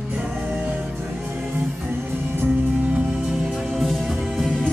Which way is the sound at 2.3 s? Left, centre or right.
Right.